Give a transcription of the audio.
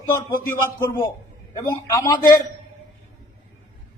প্রতিবাদ করব এবং আমাদের।